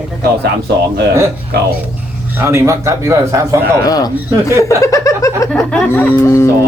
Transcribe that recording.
932เออเก้า เอานี่มากลับอีกแล้ว329 เออ สอ